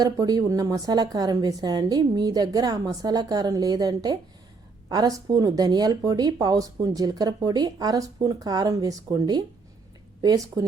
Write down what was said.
పొడి ఉన్న మసాలా కారం వేసాయండి. మీ దగ్గర ఆ మసాలా కారం లేదంటే అర స్పూను ధనియాల పొడి, పావు స్పూన్ జీలకర్ర పొడి, అర స్పూన్ కారం వేసుకోండి. వేసుకుని.